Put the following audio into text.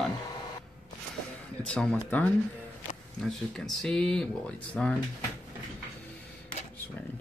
It's almost done. As you can see, well, it's done. Just waiting.